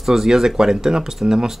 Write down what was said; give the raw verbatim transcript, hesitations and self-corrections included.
Estos días de cuarentena pues tenemos.